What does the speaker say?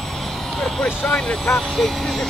I'm gonna put a sign on the top say visit.